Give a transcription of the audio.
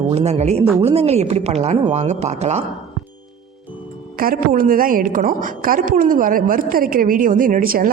உளுந்தங்களி. இந்த உளுந்தங்களி எப்படி பண்ணலான்னு வாங்க பார்க்கலாம். கருப்பு உளுந்து தான் எடுக்கணும். கருப்பு உளுந்து வறுத்தரைக்கிற வீடியோ வந்து என்னுடைய சேனலில்.